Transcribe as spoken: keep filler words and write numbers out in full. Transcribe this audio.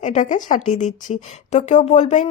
এটাকে সাটিয়ে দিচ্ছি। তো কেউ বলবেই।